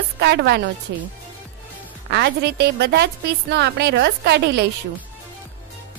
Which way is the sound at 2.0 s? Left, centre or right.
Right.